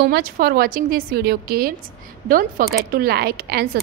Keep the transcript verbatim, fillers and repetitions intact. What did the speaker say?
So much for watching this video, kids. Don't forget to like and subscribe.